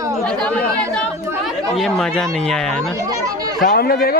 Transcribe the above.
ये मजा नहीं आया है ना। सामने देखो।